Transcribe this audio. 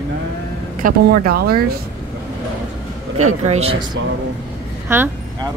Couple more dollars. Good gracious. Huh?